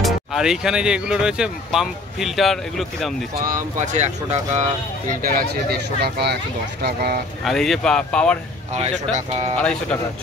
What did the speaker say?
আর এইখানে যে এগুলো রয়েছে পাম্প ফিল্টার, এগুলো কি দাম দিচ্ছে? পাম্প আছে 100 টাকা, ফিল্টার আছে 150 টাকা, 110 টাকা। আর এই যে পাওয়ার 250 টাকা। 250 টাকা।